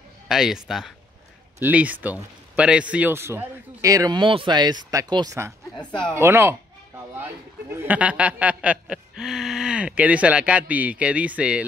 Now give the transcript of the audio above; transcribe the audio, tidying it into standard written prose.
Ahí está. Listo. Precioso. Hermosa esta cosa. ¿O no? ¿Qué dice la Katy? ¿Qué dice?